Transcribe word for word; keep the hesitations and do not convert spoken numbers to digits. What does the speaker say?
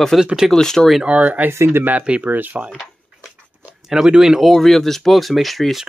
But for this particular story and art, I think the matte paper is fine. And I'll be doing an overview of this book, so make sure you